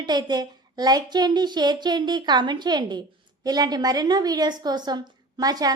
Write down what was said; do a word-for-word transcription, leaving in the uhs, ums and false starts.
అయితే లైక్ చేయండి, షేర్ చేయండి, కామెంట్ చేయండి. ఇలాంటి మరెన్నో వీడియోస్ కోసం మా ఛానల్.